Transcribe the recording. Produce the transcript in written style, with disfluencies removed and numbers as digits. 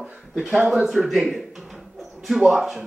The cabinets are dated. Two options.